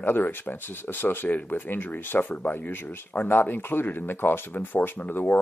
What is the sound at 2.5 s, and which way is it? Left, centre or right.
Speech, left.